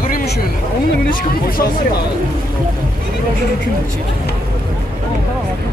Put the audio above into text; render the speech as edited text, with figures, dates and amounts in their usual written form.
Durayım mı şöyle? Onunla güneş kapatırsam var ya. Mümkün değil.